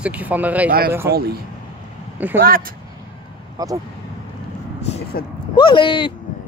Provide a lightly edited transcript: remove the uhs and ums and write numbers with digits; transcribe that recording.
Stukje van de race. Waar is Wally? Wat? Wat dan? Is het... Wally!